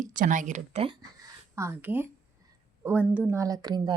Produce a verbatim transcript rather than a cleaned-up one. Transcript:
ಚೆನ್ನಾಗಿರುತ್ತೆ. ಹಾಗೆ ಒಂದು ನಾಲ್ಕರಿಂದ.